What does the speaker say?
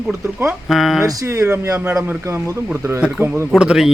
கொடுத்துருக்கோம். Mercy Ramya madam இருக்கும் போதும் கொடுத்துருக்கோம். கொடுத்துருக்கீங்க.